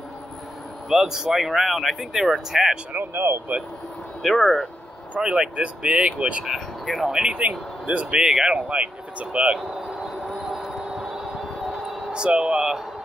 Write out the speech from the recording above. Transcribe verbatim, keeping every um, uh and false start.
Bugs flying around. I think they were attached. I don't know, but they were probably like this big, which, you know, anything this big, I don't like if it's a bug. So, uh,